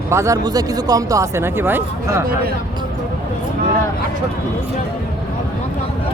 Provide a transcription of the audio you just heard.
বাজার বুঝে কিছু কম তো আছে নাকি ভাই? হ্যাঁ।